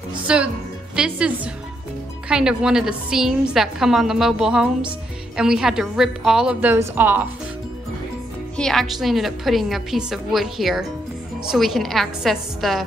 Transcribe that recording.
So this is kind of one of the seams that come on the mobile homes, and we had to rip all of those off. He actually ended up putting a piece of wood here so we can access the